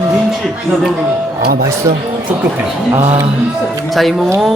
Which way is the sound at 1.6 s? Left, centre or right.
Right.